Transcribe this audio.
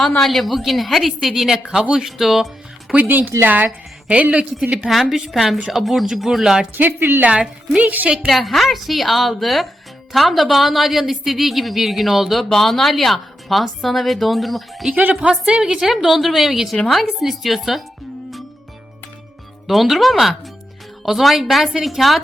Banu Alya bugün her istediğine kavuştu. Pudingler, Hello Kitty'li pembiş pembiş abur cuburlar, kefirler, milkshake'ler, her şeyi aldı. Tam da Banu Alya'nın istediği gibi bir gün oldu. Banu Alya, pastana ve dondurma. İlk önce pastaya mı geçelim, dondurmaya mı geçelim? Hangisini istiyorsun? Dondurma mı? O zaman ben senin kağıt